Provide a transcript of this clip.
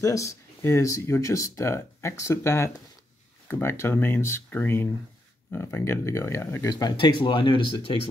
This is, you'll just exit that, go back to the main screen. If I can get it to go, yeah, it goes back. It takes a little, I noticed it takes a